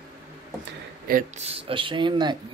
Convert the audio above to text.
It's a shame that